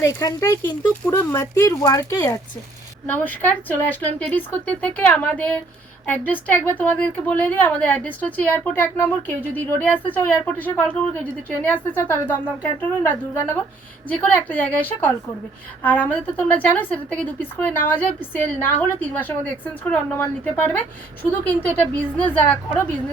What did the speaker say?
এখানটায় কিন্তু পুরো মাটির ওয়ার্কে যাচ্ছে। নমস্কার, চলে আসলাম টেডিস করতে থেকে। আমাদের অ্যাড্রেসটা একবার তোমাদেরকে বলে দিই। আমাদের অ্যাড্রেসটা হচ্ছে এয়ারপোর্ট 1 নম্বর। কেউ যদি রোডে আসতে চাও এয়ারপোর্টে এসে কল করবে, কেউ যদি ট্রেনে আসতে চাও তাহলে দমদম ক্যান্টনমেন্ট বা দুর্গানগর যে কোনো একটা জায়গায় এসে কল করবে। আর আমাদের তো তোমরা জানো সেটা থেকে 2 পিস করে নেওয়া যায়, সেল না হলে 3 মাসের মধ্যে এক্সচেঞ্জ করে অন্য মাল নিতে পারবে। শুধু কিন্তু এটা বিজনেস যারা করো, বিজনেস।